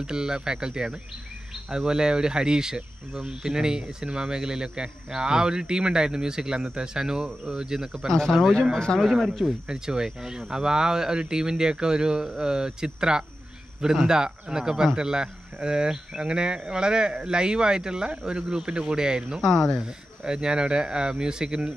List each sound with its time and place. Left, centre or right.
0.0 s speech: centre
8.3 s speech: centre
8.7 s a man's voice: centre
9.7 s speech: centre
19.4 s speech: centre
19.8 s speech: centre